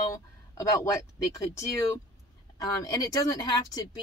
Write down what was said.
about what they could do. And it doesn't have to be.